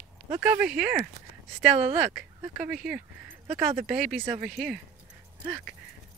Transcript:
Look over here. Stella, look. Look over here. Look, all the babies over here. Look.